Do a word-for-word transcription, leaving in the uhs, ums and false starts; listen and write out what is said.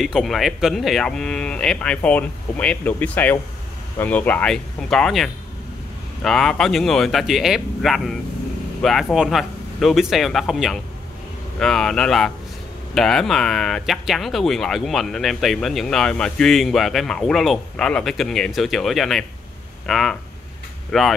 Cùng là ép kính thì ông ép iPhone cũng ép được Pixel và ngược lại không có nha. Đó, có những người người ta chỉ ép rành về iPhone thôi, đưa Pixel người ta không nhận. À, nên là để mà chắc chắn cái quyền lợi của mình, anh em tìm đến những nơi mà chuyên về cái mẫu đó luôn. Đó là cái kinh nghiệm sửa chữa cho anh em. À, rồi.